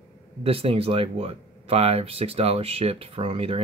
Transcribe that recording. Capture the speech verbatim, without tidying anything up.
This thing's like, what, five, six dollars shipped from either